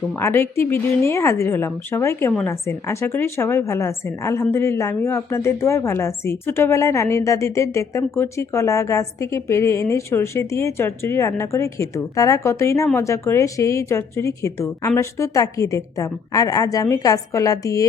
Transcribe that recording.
আরও একটি ভিডিও নিয়ে হাজির হলাম। সবাই কেমন আছেন? আশা করি সবাই ভালো আছেন। আলহামদুলিল্লাহ, আমিও আপনাদের দোয়ায় ভালো আছি। ছোটবেলায় নানির দাদিদের দেখতাম কচি কলা গাছ থেকে পেরে এনে সর্ষে দিয়ে চচ্চড়ি রান্না করে খেত। তারা কতই না মজা করে সেই চচ্চড়ি খেত, আমরা শুধু তাকিয়ে দেখতাম। আর আজ আমি কাঁচকলা দিয়ে